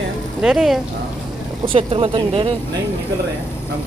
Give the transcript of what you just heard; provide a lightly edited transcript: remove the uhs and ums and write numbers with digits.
दे रहे हैं? कुरुक्षेत्र में तो नहीं दे रहे? नहीं, निकल रहे हैं हम।